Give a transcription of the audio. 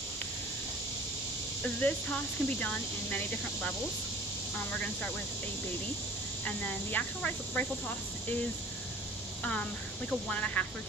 This toss can be done in many different levels. We're going to start with a baby, and then the actual rifle toss is like a 1.5 or